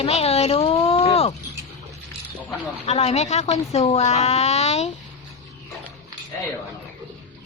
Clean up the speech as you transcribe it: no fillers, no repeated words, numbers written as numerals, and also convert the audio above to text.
ไหมเอ่ยลูก อร่อยไหมคะคนสวย เอ้ย